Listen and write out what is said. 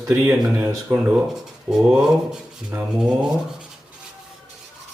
ಸ್ತ್ರೀಯನ್ನು ನೆನೆಸ್ಕೊಂಡು ಓಂ ನಮೋ.